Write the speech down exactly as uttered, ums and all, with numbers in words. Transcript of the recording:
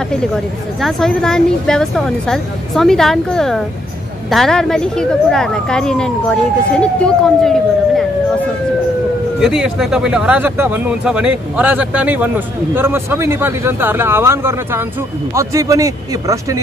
आफैले गरेको छ, जहाँ संवैधानिक व्यवस्था अनुसार संविधानको धाराहरूमा लेखिएको कुराहरूलाई कार्यान्वयन गरिएको छैन, त्यो कमजोरी भएर पनि हामीले असहज भएको। यदि यसलाई तपाईँले अराजकता भन्नुहुन्छ भने अराजकता नै भन्नुहोस्, तर म सबै नेपाली जनताहरूलाई आह्वान गर्न चाहन्छु, अझै पनि यी भ्रष्ट।